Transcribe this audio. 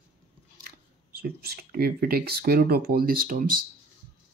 So if we take square root of all these terms,